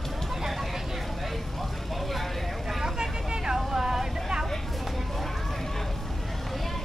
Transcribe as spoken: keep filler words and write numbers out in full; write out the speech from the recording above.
Có cái cái cái đồ đến đâu?